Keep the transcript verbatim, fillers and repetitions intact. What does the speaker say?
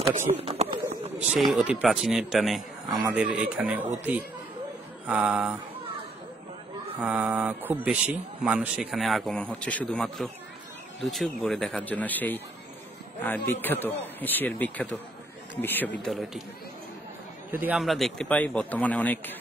পাচ্ছি সেই অতি প্রাচীনের টানে আমাদের এখানে অতি খুব বেশি মানুষ এখানে আগমন হচ্ছে শুধুমাত্র দুচোখ ভরে দেখার জন্য সেই বিখ্যাত এশিয়ার বিখ্যাত বিশ্ববিদ্যালয়টি। যদি আমরা দেখতে পাই বর্তমানে অনেক।